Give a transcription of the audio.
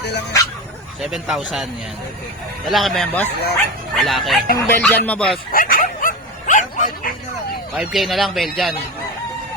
7,000 yan. Lalaki ba yan, boss? Lalaki. Yung Belgian mo, boss? 5K na lang. 5K na lang, Belgian.